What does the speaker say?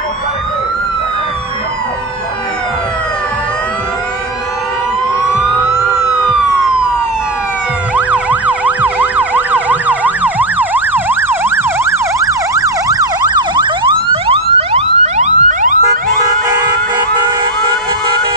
(no speech)